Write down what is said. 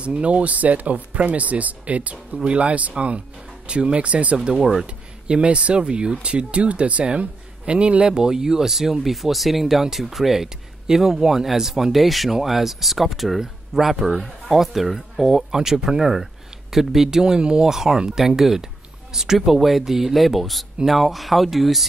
No set of premises it relies on to make sense of the world. It may serve you to do the same. Any label you assume before sitting down to create, even one as foundational as sculptor, rapper, author, or entrepreneur, could be doing more harm than good. Strip away the labels. Now, how do you see?